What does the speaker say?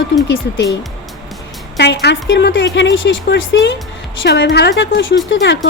নতুন কিছুতে। তাই আজকের মতো এখানেই শেষ করছি। সবাই ভালো থাকো, সুস্থ থাকো।